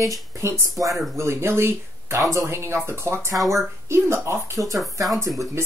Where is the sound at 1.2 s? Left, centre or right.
Right.